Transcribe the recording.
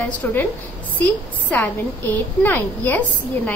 Student 6 7 8 9। Yes, ये 9।